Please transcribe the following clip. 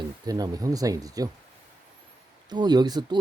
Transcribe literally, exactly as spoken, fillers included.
대나무 형상이 되죠. 또 여기서 또.